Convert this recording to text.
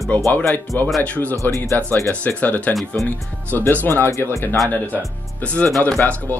Bro, why would I choose a hoodie that's like a 6 out of 10, you feel me? So this one I'll give like a 9 out of 10. This is another basketball